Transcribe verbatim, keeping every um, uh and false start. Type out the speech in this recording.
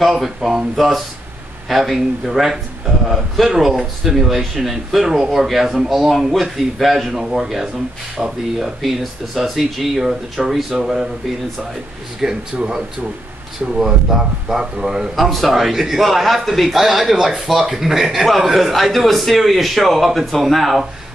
Pelvic bone, thus having direct uh, clitoral stimulation and clitoral orgasm along with the vaginal orgasm of the uh, penis, the sausage or the chorizo, whatever being inside. This is getting too hot, too, too uh, doc, doctor. I'm sorry. Well, I have to be I, I just like fucking, man. Well, because I do a serious show up until now.